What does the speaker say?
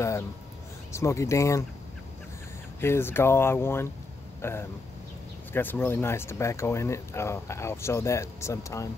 Smokey Dan, his Gaw I won. It's got some really nice tobacco in it. I'll show that sometime.